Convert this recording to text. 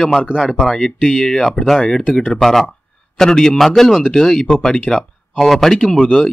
Mark தான் எடுப்பாராம், 8 7 அப்படிதான் எடுத்துக்கிட்டு இருப்பாராம். தன்னுடைய மகள் வந்துட்டு இப்போ படிக்கிறா. அவ படிக்கும்போது